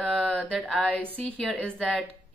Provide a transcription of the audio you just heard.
that I see here is that